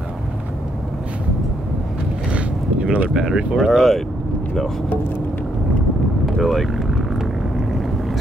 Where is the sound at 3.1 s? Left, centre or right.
Centre.